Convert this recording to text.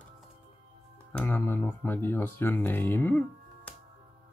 Dann haben wir nochmal die aus Your Name.